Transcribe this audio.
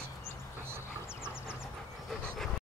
(no speech)